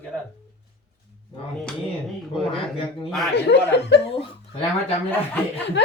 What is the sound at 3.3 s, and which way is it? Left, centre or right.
Speech, left.